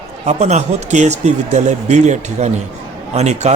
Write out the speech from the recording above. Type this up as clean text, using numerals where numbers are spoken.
आपण आहोत KSP विद्यालय बीड या ठिकाणी आणि काल.